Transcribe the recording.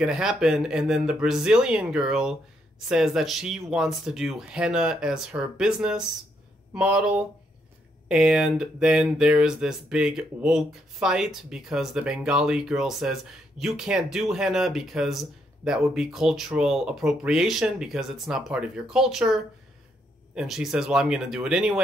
Going to happen. And then the Brazilian girl says that she wants to do henna as her business model. And then there is this big woke fight because the Bengali girl says, you can't do henna because that would be cultural appropriation because it's not part of your culture. And she says, well, I'm going to do it anyway.